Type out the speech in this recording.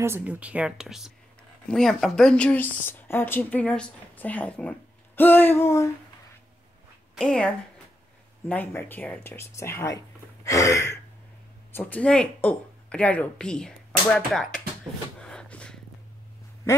There's the new characters. We have Avengers action figures. Say hi, everyone. Hi, everyone. And Nightmare characters. Say hi. So today, oh, I gotta go pee. I'll be right back.